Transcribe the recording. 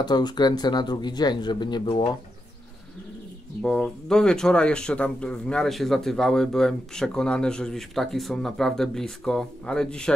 To już kręcę na drugi dzień, żeby nie było. Bo do wieczora jeszcze tam w miarę się zlatywały. Byłem przekonany, że gdzieś ptaki są naprawdę blisko, ale dzisiaj